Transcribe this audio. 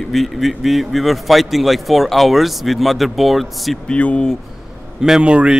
We were fighting like 4 hours with motherboard, CPU, memory.